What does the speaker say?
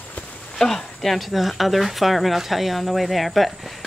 Oh, down to the other farm, and I'll tell you on the way there. But